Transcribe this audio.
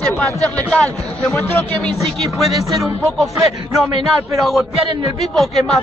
Para ser letal. Demuestro que mi psiqui puede ser un poco fenomenal, pero a golpear en el vivo que más.